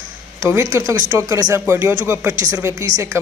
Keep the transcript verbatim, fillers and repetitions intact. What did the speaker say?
तो उम्मीद करता हूँ कि स्टॉक करने से आपको आइडिया हो चुका। पच्चीस रुपये पीस है।